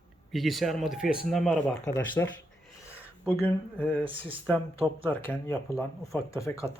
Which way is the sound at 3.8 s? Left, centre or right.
Centre.